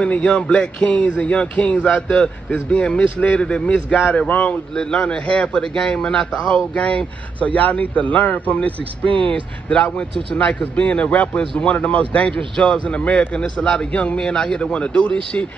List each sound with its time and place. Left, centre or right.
0.0 s a man's voice: left
0.8 s a man's voice: left
4.3 s speech: left
4.7 s a man's voice: left
9.0 s a man's voice: left